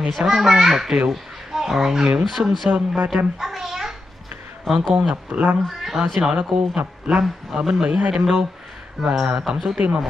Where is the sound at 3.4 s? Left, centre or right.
Centre.